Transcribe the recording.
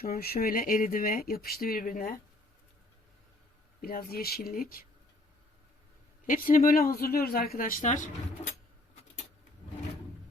Şu an şöyle eridi ve yapıştı birbirine. Biraz yeşillik. Hepsini böyle hazırlıyoruz arkadaşlar.